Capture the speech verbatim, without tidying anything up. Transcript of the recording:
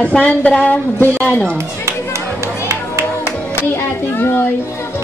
Sandra Villano. Ate Joy.